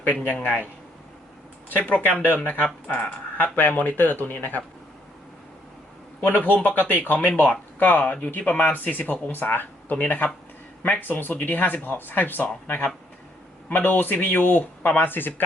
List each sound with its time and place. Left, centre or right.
1.8 s speech: left
2.4 s speech: left
6.1 s speech: left
8.0 s speech: centre
8.3 s speech: left